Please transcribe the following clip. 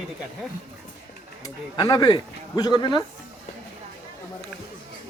হানাফি বুঝে করবি না?